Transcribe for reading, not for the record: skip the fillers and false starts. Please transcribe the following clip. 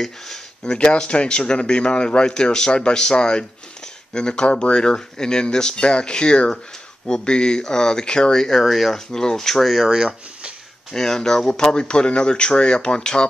And the gas tanks are going to be mounted right there side by side. Then the carburetor, and then this back here will be the carry area, the little tray area. And we'll probably put another tray up on top.